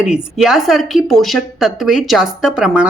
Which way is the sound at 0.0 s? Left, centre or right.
Centre.